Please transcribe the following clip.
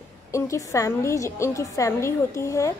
इनकी फैमिली होती है।